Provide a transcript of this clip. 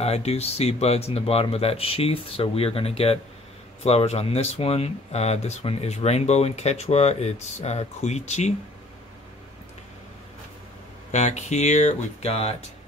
I do see buds in the bottom of that sheath, so we are going to get flowers on this one. This one is rainbow in Quechua. It's Cuichi. Back here we've got